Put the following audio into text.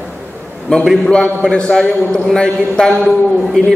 Memberi peluang kepada saya untuk menaiki tandu ini.